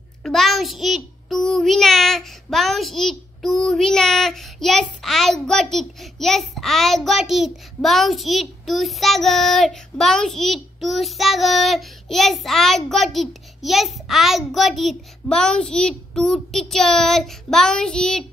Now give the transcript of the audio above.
Bounce it to Veena. Bounce it to Veena. Yes, I got it. Yes, I got it. Bounce it to Sagar. Bounce it to Sagar. Yes, I got it. Yes, I got it. Bounce it to teacher. Bounce it.